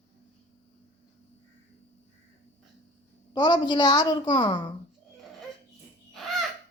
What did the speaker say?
Dora புஜ்ஜியில் யார் இருக்கும்?